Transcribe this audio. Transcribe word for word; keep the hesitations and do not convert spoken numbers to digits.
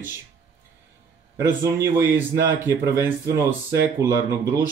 Razumljivo je i znak je prvenstveno sekularnog društva.